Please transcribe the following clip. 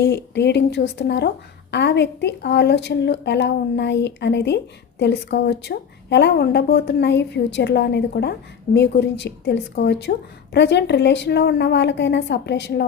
ఈ రీడింగ్ చూస్తున్నారో ఆ వ్యక్తి ఆలోచనలు ఎలా ఉన్నాయి అనేది తెలుసుకోవచ్చు. ఎలా ఉండబోతున్నాయి ఫ్యూచర్లో అనేది కూడా మీ గురించి తెలుసుకోవచ్చు. ప్రజెంట్ రిలేషన్లో ఉన్న వాళ్ళకైనా, సపరేషన్లో.